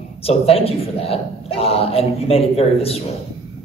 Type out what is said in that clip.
So thank you for that, and you made it very visceral.